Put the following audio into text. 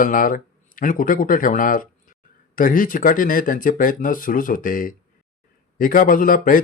आणि कुठे कुठे ठेवणार? तरीही चिकाटीने त्यांचे प्रयत्न सुरूच होते. एका बाजूला प्रयत्न.